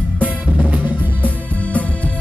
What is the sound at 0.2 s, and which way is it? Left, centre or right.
Music, right.